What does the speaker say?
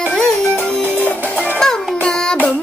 బొమ్మ.